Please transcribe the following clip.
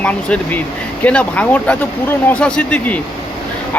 মানুষের ভিড়। কেন ভাঙড়টা তো পুরো নওশাদ সিদ্দিকী।